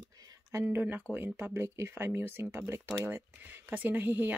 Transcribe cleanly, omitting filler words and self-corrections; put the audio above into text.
Andun ako in public if I'm using public toilet. Kasi nahihiya.